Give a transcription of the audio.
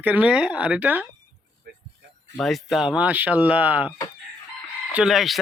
মেয়ে, আর এটা ভাইস্তা, মাশাল্লাহ চলে আসছে।